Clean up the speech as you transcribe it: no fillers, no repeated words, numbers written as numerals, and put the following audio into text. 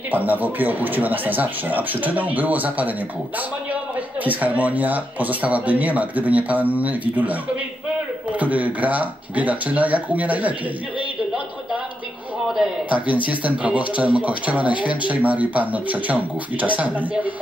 Panna Wauquiez opuściła nas na zawsze, a przyczyną było zapalenie płuc. Fisharmonia pozostałaby niema, gdyby nie pan Vidulet, który gra biedaczyna jak umie najlepiej. Tak więc jestem proboszczem Kościoła Najświętszej Marii Panny od Przeciągów i czasami